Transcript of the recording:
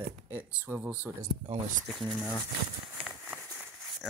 It swivels so it doesn't always stick in your mouth.